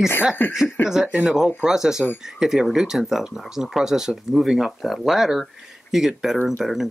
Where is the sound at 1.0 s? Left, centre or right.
Right.